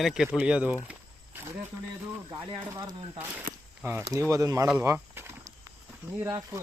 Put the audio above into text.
ಏನಕ್ಕೆ ತುಳಿಯೋದು? ನೀರೇ ತುಳಿಯೋದು ಗಾಳಿ ಆಡಬಾರ್ದು ಅಂತ. ಹಾಂ, ನೀವು ಅದನ್ನು ಮಾಡಲ್ವಾ? ನೀರು ಹಾಕು.